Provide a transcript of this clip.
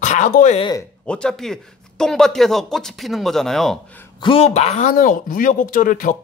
과거에 어차피 똥밭에서 꽃이 피는 거잖아요. 그 많은 우여곡절을